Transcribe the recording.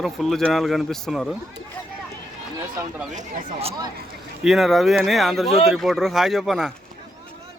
Full జనాలు కనిపిస్తున్నారు. ఈయన రవి అని ఆంధ్రజ్యోతి రిపోర్టర్. హాయ్ చెప్పనా.